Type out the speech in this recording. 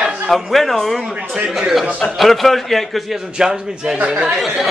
And went home. 10 years. For the first, yeah, because he hasn't changed them in 10 years.